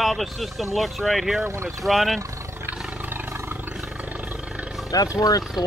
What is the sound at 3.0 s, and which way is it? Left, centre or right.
Roar, right.